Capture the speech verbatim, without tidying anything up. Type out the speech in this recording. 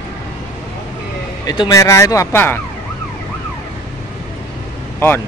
Itu merah itu apa? On.